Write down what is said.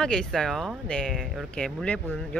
하게 있어요. 네, 이렇게 물레분.